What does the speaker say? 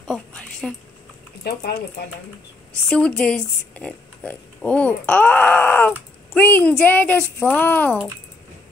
Oh, Don't fight him with 5 diamonds. Suitors. Oh, oh! Green dead as fall.